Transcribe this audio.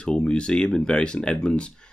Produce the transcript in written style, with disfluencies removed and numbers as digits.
Hall Museum in Bury St Edmunds.